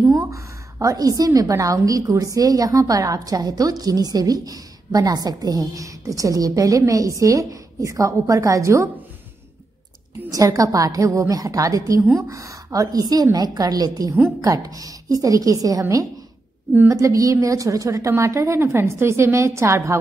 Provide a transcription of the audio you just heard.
हूँ और इसे मैं बनाऊंगी गुड़ से। यहाँ पर आप चाहे तो चीनी से भी बना सकते हैं। तो चलिए पहले मैं इसे इसका ऊपर का जो जड़ का पार्ट है वो मैं हटा देती हूँ और इसे मैं कर लेती हूँ कट। इस तरीके से हमें, मतलब ये मेरा छोटा छोटा टमाटर है ना फ्रेंड्स, तो इसे मैं 4 भागों।